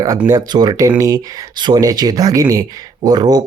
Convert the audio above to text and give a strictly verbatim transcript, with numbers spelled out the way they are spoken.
अज्ञात चोरट्यांनी सोन्याचे दागिने व रोख.